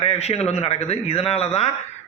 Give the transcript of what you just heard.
விஷயங்கள் வந்து நடக்குது. இதனால தான்.